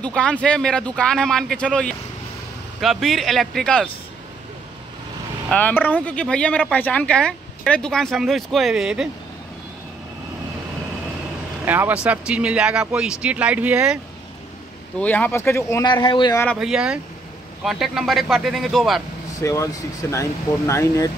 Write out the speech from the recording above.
दुकान से, मेरा दुकान है मान के चलो ये कबीर इलेक्ट्रिकल्स। मैं रहूँ क्योंकि भैया मेरा पहचान का है, मेरे दुकान समझो इसको। ये दे। यहाँ पर सब चीज़ मिल जाएगा आपको, स्ट्रीट लाइट भी है। तो यहाँ पर इसका जो ओनर है वो ये वाला भैया है। कॉन्टैक्ट नंबर एक बार दे देंगे, दो बार। 769498।